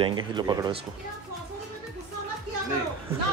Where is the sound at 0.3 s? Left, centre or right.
Centre.